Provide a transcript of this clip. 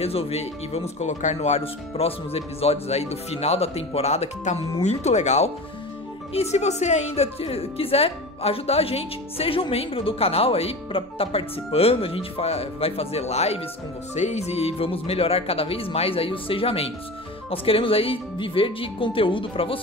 Resolver e vamos colocar no ar os próximos episódios aí do final da temporada, que tá muito legal. E se você ainda quiser ajudar a gente, seja um membro do canal aí pra tá participando. A gente vai fazer lives com vocês e vamos melhorar cada vez mais aí os Seja Membros. Nós queremos aí viver de conteúdo pra vocês.